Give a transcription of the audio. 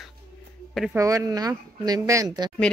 Por favor, no, no inventes. Miren.